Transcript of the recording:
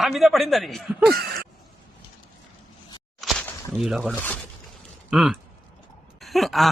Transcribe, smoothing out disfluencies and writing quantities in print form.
నా మీద పడింది అది. ఈడొకడు.